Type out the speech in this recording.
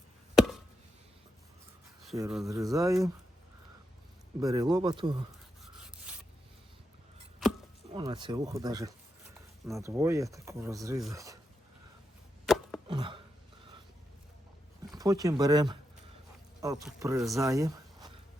Все розрізаємо. Бери лоба того. Можна це ухо навіть на двоє таку розрізати. Потім беремо, отут прирізаємо.